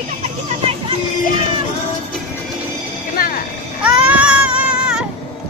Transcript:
Kapan kita naik ke atas ya? Kena nggak? Ah!